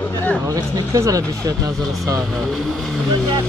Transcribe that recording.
Maga még közelebb is jöhetne azzal a szarral.